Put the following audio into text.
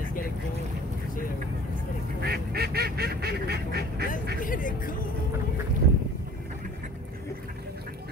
Let's get it cool. Let's get it cool.